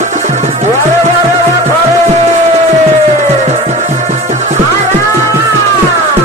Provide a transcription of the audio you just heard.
ওরে ওরে ওরে।